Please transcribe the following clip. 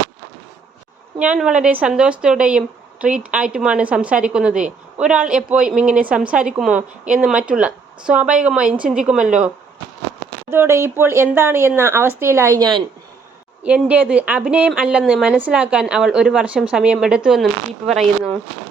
ഞാൻ വളരെ സന്തോഷത്തോടെയും ട്രീറ്റ് ആയിട്ടുമാണ് സംസാരിക്കുന്നത്. ഒരാൾ എപ്പോഴും ഇങ്ങനെ സംസാരിക്കുമോ എന്ന് മറ്റുള്ളവർ സ്വാഭാവികമായും ചിന്തിക്കുമല്ലോ. അതോടെ ഇപ്പോൾ എന്താണ് എന്ന അവസ്ഥയിലായി ഞാൻ. എന്റേത് അഭിനയം അല്ലെന്ന് മനസ്സിലാക്കാൻ അവൾ ഒരു വർഷം സമയം എടുത്തുവെന്നും ദീപ പറയുന്നു.